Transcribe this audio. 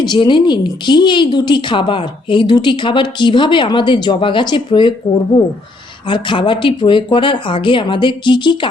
জেনে নিন কি এই দুটি খাবার, এই দুটি খাবার কিভাবে আমাদের জবা গাছে প্রয়োগ করব, আর খাবারটি প্রয়োগ করার আগে আমাদের কি কি।